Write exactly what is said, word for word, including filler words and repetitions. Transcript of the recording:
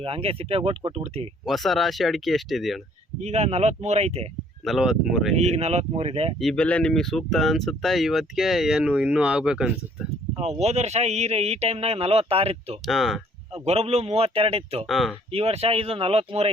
ಹಂಗೆ ಸಿಪ್ಪೆ ಕೊಟ್ಟು ಕೊಟ್ಬಿಡ್ತೀವಿ. ಹೊಸ ರಾಶಿ ಅಡಿಕೆ ಎಷ್ಟಿದೆ ಅಣ್ಣ? ಈಗ ನಲವತ್ಮೂರು ಐತೆ. ನಲವತ್ಮೂರು. ಈಗ ನಲವತ್ಮೂರು ಇದೆ. ಈ ಬೆಲೆ ನಿಮಗೆ ಸೂಕ್ತ ಅನ್ಸುತ್ತಾ ಇವತ್ತಿಗೆ, ಏನು ಇನ್ನೂ ಆಗ್ಬೇಕು ಅನ್ಸುತ್ತಾ? ಹೋದ ವರ್ಷ ಈ ಈ ಟೈಮ್ನಾಗ ನಲವತ್ತಾರು ಇತ್ತು. ಹಾಂ. ಗೊರಬ್ಲು ಮೂವತ್ತೆರಡು ಇತ್ತು. ಹಾಂ. ಈ ವರ್ಷ ಇದು ನಲವತ್ಮೂರು.